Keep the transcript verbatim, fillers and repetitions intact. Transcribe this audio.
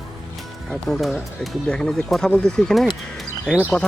আপনারা একটু দেখেন, এই যে কথা বলতেছি এখানে, এখানে কথা।